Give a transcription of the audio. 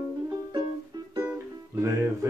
Live.